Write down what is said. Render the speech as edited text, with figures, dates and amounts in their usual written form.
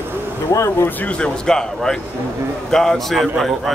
The word was used there was God, right? Mm-hmm. God said, right?